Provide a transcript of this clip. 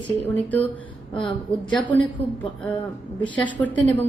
উনি তো উদযাপনে খুব বিশ্বাস করতেন এবং।